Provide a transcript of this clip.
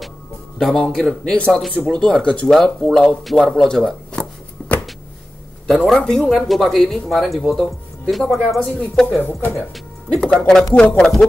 Udah mau ongkir. Ini 170 tuh harga jual luar Pulau Jawa. Dan orang bingung kan gue pakai ini kemarin di foto. Tirta pakai apa sih? Reebok ya? Bukan ya? Ini bukan collab gue. Collab gue.